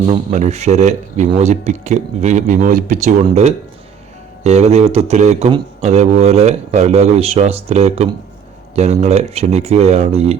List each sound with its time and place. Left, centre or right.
0.1 s speech: right